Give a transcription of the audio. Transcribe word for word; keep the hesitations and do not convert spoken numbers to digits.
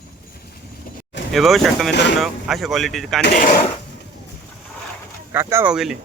हे बघू शकता मित्रांनो, अशा क्वालिटीचे कांदे. काका, भाव गेले?